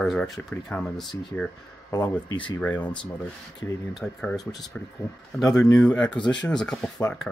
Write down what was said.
Cars are actually pretty common to see here, along with BC Rail and some other Canadian type cars, which is pretty cool. Another new acquisition is a couple flat cars.